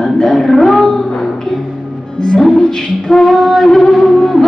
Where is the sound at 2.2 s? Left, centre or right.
Left.